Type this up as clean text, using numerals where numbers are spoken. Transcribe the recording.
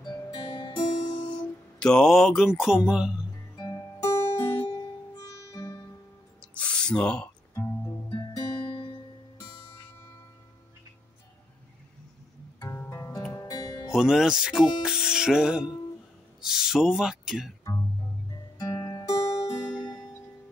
Dagen kommer snart. Hon är en skogssjäl så vacker.